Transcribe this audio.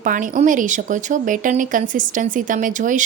પાણી ઉમેરી શકો છો. બેટરની કન્સિસ્ટન્સી તમે જોઈ.